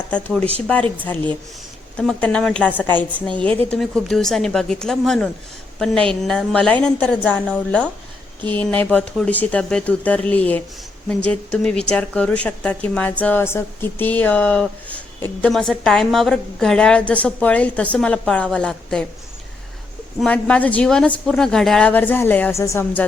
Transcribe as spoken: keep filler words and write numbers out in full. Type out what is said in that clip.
आता थोडीशी बारीक झाली आहे. तर मग त्यांना म्हटलं असं काहीच नाही आहे, ते तुम्ही खूप दिवसांनी बघितलं म्हणून. पण नाही न मलाही नंतर जाणवलं की नाही बा, थोडीशी तब्येत उतरली आहे. म्हणजे तुम्ही विचार करू शकता की माझं असं किती एकदम असं टायमावर घड्याळ जसं पळेल तसं मला पळावं लागतंय. मा माझं जीवनच पूर्ण घड्याळावर झालं आहे असं समजा.